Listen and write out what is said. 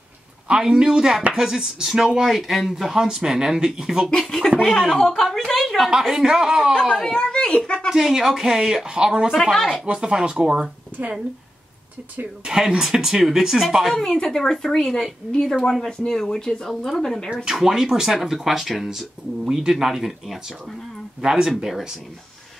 I knew that because it's Snow White and the Huntsman and the evil queen. We had a whole conversation on I know! On the RV. Dang it. Okay, Auburn, what's the final score? 10-2. 10-2. This is that still means that there were three that neither one of us knew, which is a little bit embarrassing. 20% of the questions we did not even answer. That is embarrassing.